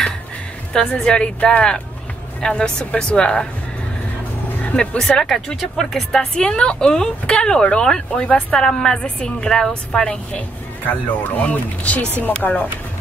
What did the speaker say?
Entonces yo ahorita ando súper sudada. Me puse la cachucha porque está haciendo un calorón. Hoy va a estar a más de 100 grados Fahrenheit. Calorón. Muchísimo calor.